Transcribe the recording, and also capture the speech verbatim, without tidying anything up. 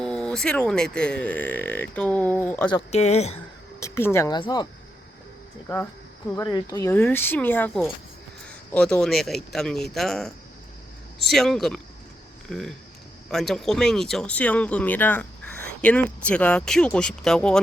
새로운 애들 또 어저께 키핑장 가서 제가 분갈이를 또 열심히 하고 얻어온 애가 있답니다. 수영금. 음, 완전 꼬맹이죠. 수영금이랑 얘는 제가 키우고 싶다고.